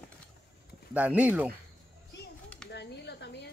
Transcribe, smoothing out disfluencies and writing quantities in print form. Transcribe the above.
Danilo. Danilo también.